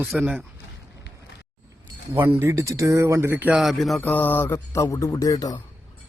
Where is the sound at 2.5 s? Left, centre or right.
Right.